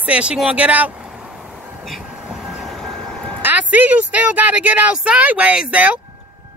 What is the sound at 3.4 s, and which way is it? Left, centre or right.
A woman's voice, right.